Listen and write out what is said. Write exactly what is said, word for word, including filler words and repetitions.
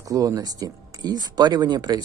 Склонности. И спаривание происходит.